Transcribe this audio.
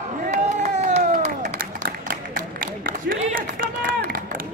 Schiri, letzter Mann!